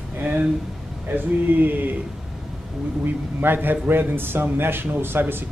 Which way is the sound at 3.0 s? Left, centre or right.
Right.